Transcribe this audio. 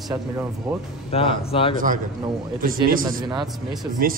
50 миллионов в год? Да, за год. За год. Ну, это делим на 12 месяцев. В месяц.